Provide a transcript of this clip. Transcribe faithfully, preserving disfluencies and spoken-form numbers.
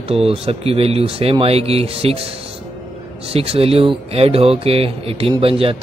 तो सबकी value same आएगी। Six six value add हो के एटीन बन जाता।